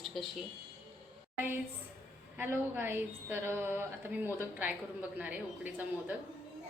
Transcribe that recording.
कशी आहे. Guys, hello guys, तर आता मी मोदक ट्राय करून बघणार आहे, उकडीचा मोदक.